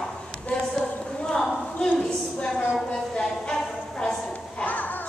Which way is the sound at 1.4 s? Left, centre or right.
Centre.